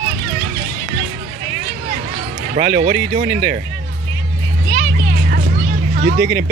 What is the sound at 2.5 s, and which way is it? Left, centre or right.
Speech, right.